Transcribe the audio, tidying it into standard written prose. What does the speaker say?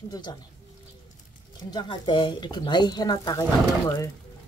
힘들잖아요. 김장할 때 이렇게 많이 해놨다가 양념을.